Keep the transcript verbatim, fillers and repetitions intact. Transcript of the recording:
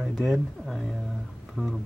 I did, I uh, put a little